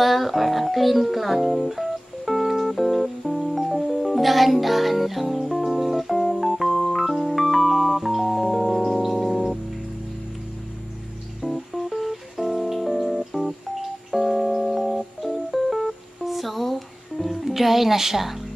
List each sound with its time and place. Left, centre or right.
0.0 s music: centre
11.4 s music: centre